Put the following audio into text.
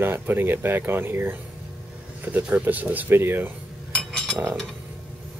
Not putting it back on here for the purpose of this video.